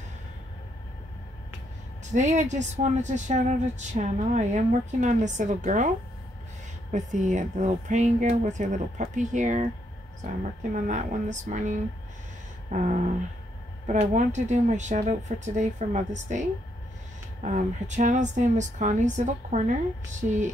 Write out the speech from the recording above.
Today I just wanted to shout out a channel. I am working on this little girl with the little praying girl with her little puppy here. So I'm working on that one this morning. But I want to do my shout out for today for Mother's Day. Her channel's name is Connie's Little Corner. She